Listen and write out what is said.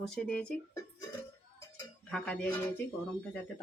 বসিয়ে দিয়েছি, ঢাকা দিয়ে দিয়েছি গরমটা যাতে।